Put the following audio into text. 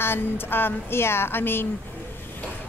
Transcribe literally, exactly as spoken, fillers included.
And um, yeah, I mean,